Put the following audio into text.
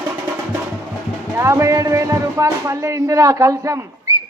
57,000 రూపాయలు పల్లె ఇందిరా కలశం.